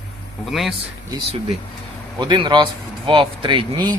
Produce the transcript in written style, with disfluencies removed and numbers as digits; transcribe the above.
Вниз і сюди. Один раз в 2-3 дні.